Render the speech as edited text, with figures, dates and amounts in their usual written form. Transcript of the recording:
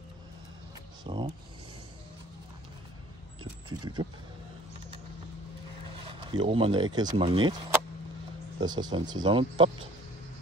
So. Hier oben an der Ecke ist ein Magnet, dass das dann zusammenpappt.